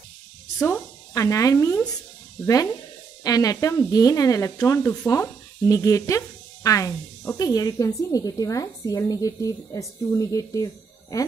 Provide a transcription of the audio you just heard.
So anion means when an atom gain an electron to form negative ion. Okay, here you can see negative ion, Cl negative, S2 negative and